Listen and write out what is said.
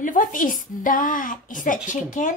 What is that? Is that chicken?